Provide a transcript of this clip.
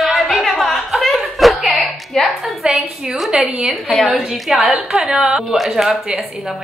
Okay, yeah, thank you نارين انه جيتي على القناة وجاوبتي أسئلة.